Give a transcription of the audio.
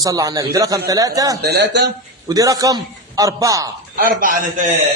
صلى على النبي. دي رقم 3. 3. ودي رقم 4. 4 نتايات.